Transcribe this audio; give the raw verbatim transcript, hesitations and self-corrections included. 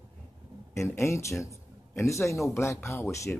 In ancient, and this ain't no black power shit.